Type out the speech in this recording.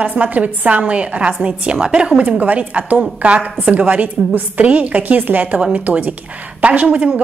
Рассматривать самые разные темы. Во-первых, мы будем говорить о том, как заговорить быстрее, какие есть для этого методики. Также мы будем